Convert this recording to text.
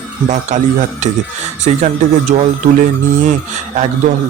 বা কালীঘাট থেকে। সেইখান থেকে জল তুলে নিয়ে একদল।